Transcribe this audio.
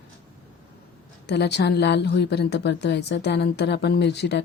त्याला छान लाल होईपर्यंत परतवायचं. त्यानंतर आपण मिरची टाक.